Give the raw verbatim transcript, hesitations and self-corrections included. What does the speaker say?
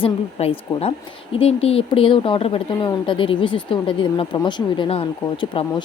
Reasonable price కూడా. ఇదేంటి, ఎప్పుడు ఏదో ఒకటి ఆర్డర్ పెడుతూనే ఉంటుంది, రివ్యూస్ ఇస్తూ ఉంటుంది, ఇది ఏమన్నా ప్రమోషన్ వీడియోనా అనుకోవచ్చు. ప్రమోషన్.